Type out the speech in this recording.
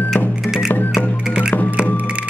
(no speech)